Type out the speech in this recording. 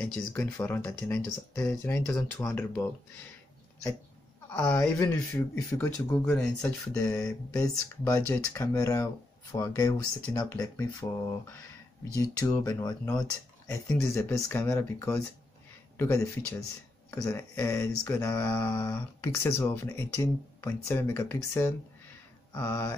And she's going for around 39,200 bob. Even if you go to Google and search for the best budget camera for a guy who's setting up like me for YouTube and whatnot, I think this is the best camera because look at the features. Because it's got a pixels of 18.7 megapixel.